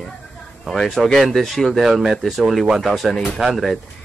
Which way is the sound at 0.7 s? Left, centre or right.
Centre.